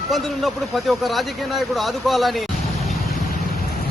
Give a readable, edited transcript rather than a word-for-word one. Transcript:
ఇబ్బందులు ఉన్నప్పుడు ప్రతి ఒక్క రాజకీయ నాయకుడు ఆదుకోవాలని.